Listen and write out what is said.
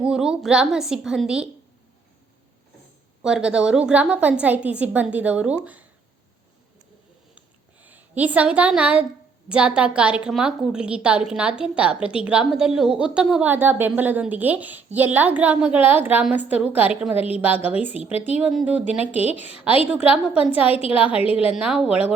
ಊರು ಗ್ರಾಮ ಸಿಬ್ಬಂದಿ ವರ್ಗದವರು, ಗ್ರಾಮ ಪಂಚಾಯಿತಿ ಸಿಬ್ಬಂದಿದವರು. ಈ ಸಂವಿಧಾನ ಜಾಥಾ ಕಾರ್ಯಕ್ರಮ ಕೂಡ್ಲಿಗಿ ತಾಲೂಕಿನಾದ್ಯಂತ ಪ್ರತಿ ಗ್ರಾಮದಲ್ಲೂ ಉತ್ತಮವಾದ ಬೆಂಬಲದೊಂದಿಗೆ ಎಲ್ಲ ಗ್ರಾಮಗಳ ಗ್ರಾಮಸ್ಥರು ಕಾರ್ಯಕ್ರಮದಲ್ಲಿ ಭಾಗವಹಿಸಿ ಪ್ರತಿಯೊಂದು ದಿನಕ್ಕೆ 5 ಗ್ರಾಮ ಪಂಚಾಯಿತಿಗಳ ಹಳ್ಳಿಗಳನ್ನು ಒಳಗೊಂಡು.